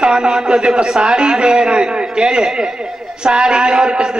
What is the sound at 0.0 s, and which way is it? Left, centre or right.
A man's voice, right.